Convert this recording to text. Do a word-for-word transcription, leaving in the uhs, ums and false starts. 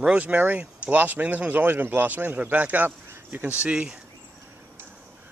Rosemary blossoming. This one's always been blossoming. If I back up, you can see.